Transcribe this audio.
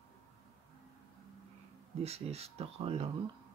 This is the column.